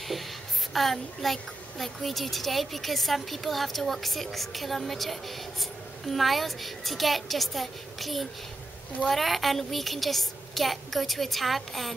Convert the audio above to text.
Like we do today, because some people have to walk 6 kilometers, miles to get just a clean water, and we can just go to a tap and.